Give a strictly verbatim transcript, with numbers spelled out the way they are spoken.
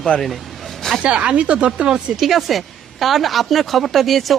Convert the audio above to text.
পারিনি। আচ্ছা, আমি তো ধরতে পারছি, ঠিক আছে, কারণ আপনার খবরটা দিয়েছে।